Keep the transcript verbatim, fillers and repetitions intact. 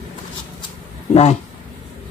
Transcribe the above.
Đây.